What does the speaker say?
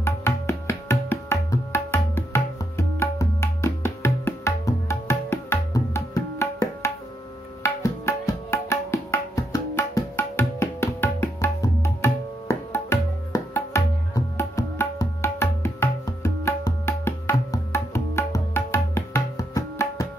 (no speech)